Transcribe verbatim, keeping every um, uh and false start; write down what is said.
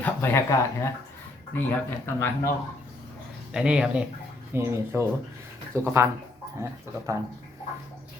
ครับบรรยากาศนะ นี่ครับเนี่ยต้นไม้ข้างนอก และนี่ครับนี่นี่มีโชว์สุขภัณฑ์นะสุขภัณฑ์